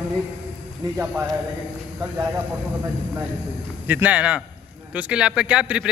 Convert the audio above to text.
नहीं जा पाया है, लेकिन कल जाएगा, परसों का मैच जीतना है जैसे। जीतना है ना, तो उसके लिए आपका क्या प्रिपरेशन?